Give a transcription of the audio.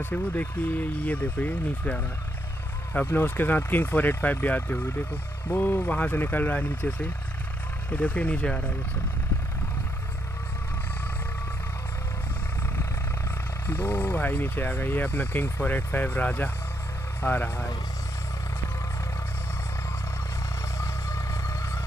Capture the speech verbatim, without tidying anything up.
से वो देखिए, ये देखो ये नीचे आ रहा है अपना, उसके साथ king four eight five भी आते हुए देखो, वो वहाँ से निकल रहा है नीचे से, ये देखो ये नीचे आ रहा है सब, वो भाई नीचे आ गया। ये अपना king four eight five राजा आ रहा है।